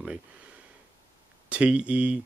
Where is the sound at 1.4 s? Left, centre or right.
Centre.